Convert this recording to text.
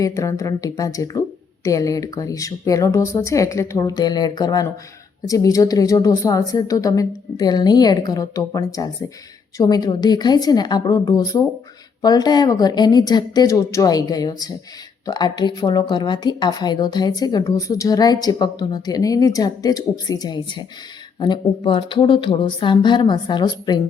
3 3 ટીપા જેટલું તેલ એડ કરીશું. પહેલો ઢોસો છે એટલે થોડું તેલ એડ કરવાનું, પછી બીજો ત્રીજો ઢોસો આવશે તો તમે તેલ નહીં એડ કરો તો પણ ચાલશે. જો મિત્રો, દેખાય છે ને, આપણો ઢોસો પલટાયા વગર એની જાતે જ ઊંચો આવી ગયો છે. તો આ ટ્રીક ફોલો કરવાથી આ ફાયદો થાય છે કે ઢોસો જરાય ચીપકતો નથી અને એની જાતે જ ઉપસી જાય છે. અને ઉપર થોડો થોડો સાંભાર મસાલો સ્પ્રિંકલ.